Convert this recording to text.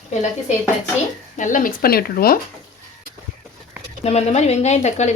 எல்லாத்தையும் சேர்த்தாச்சு. நல்லா மிக்ஸ் பண்ணி விட்டுடுவோம். நம்ம இந்த மாதிரி வெங்காயம் தக்காளி.